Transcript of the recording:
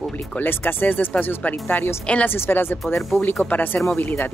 Público, la escasez de espacios paritarios en las esferas de poder público para hacer movilidad.